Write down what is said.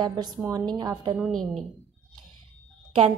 Tablets morning, afternoon, evening. Can.